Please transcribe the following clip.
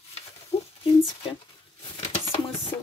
Ну, в принципе, смысл.